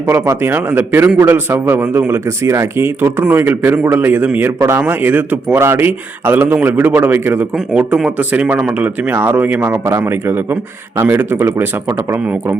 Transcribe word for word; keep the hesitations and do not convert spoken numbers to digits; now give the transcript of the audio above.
போல் பார்த்தீங்கன்னா அந்த பெருங்குடல் சவ்வை வந்து உங்களுக்கு சீராக்கி தொற்று நோய்கள் பெருங்குடலில் எதுவும் ஏற்படாமல் எதிர்த்து போராடி அதிலிருந்து உங்களை விடுபட வைக்கிறதுக்கும் ஒட்டுமொத்த செரிமான மண்டலத்தையுமே ஆரோக்கியமாக பராமரிக்கிறதுக்கும் நாம் எடுத்துக்கொள்ளக்கூடிய சப்போட்டா பழம் நமக்கு ரொம்ப.